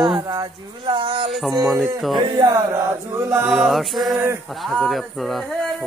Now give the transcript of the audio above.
সম্মানিত ভিউয়ার্স, আশা করি আপনারা।